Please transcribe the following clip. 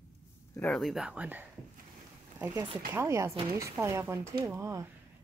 We better leave that one. I guess if Callie has one, you should probably have one too, huh?